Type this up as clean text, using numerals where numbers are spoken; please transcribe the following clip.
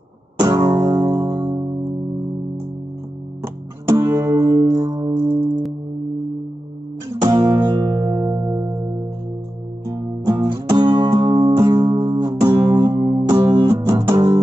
(no speech)